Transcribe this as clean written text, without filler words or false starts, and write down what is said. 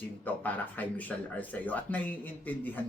To para kay Michelle Arceo at naiintindihan.